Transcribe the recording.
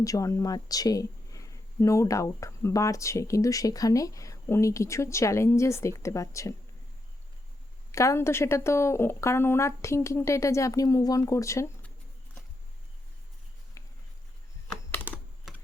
জন্মাচ্ছে, no doubt বাড়ছে, কিন্তু সেখানে উনি কিছু চ্যালেঞ্জেস দেখতে পাচ্ছেন। কারণ তো সেটা তো, কারণ ওনার থিঙ্কিংটা এটা যে আপনি মুভ অন করছেন।